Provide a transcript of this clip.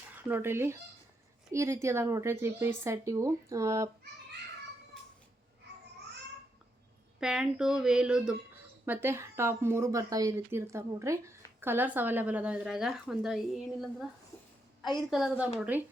ನೋಡ್ರಿ ಇಲ್ಲಿ ಈ ರೀತಿ ಅದಾವ ನೋಡ್ರಿ 3 ಪೀಸ್ ಸೆಟ್ ಇವು. ಪ್ಯಾಂಟು, ವೇಲು, ಮತ್ತು ಟಾಪ್ ಮೂರು ಬರ್ತಾವೆ. ಈ ರೀತಿ ಇರ್ತಾವೆ ನೋಡ್ರಿ. ಕಲರ್ಸ್ ಅವೈಲೇಬಲ್ ಅದಾವ ಇದ್ರಾಗ. ಒಂದು ಏನಿಲ್ಲ ಅಂದ್ರೆ 5 ಕಲರ್ ಅದಾವ ನೋಡ್ರಿ.